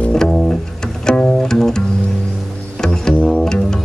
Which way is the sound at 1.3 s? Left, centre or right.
Centre.